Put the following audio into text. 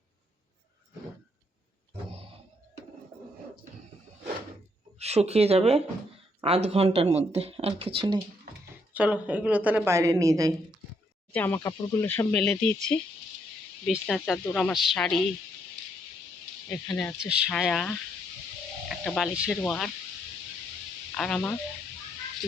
শুকিয়ে যাবে আধ ঘন্টার মধ্যে, আর কিছু নেই। চলো এগুলো তাহলে বাইরে নিয়ে যাই। জামা কাপড়গুলো সব মেলে দিয়েছি, বিছনার চাদর, আমার শাড়ি, এখানে আছে সায়া, একটা বালিশের ওয়ার, আর আমার।